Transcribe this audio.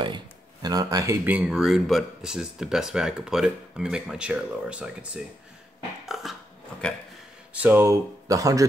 And I hate being rude, but this is the best way I could put it. Let me make my chair lower so I can see. Okay. So the 100